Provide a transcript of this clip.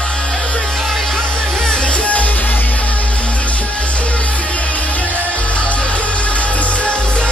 Everybody clap their hands.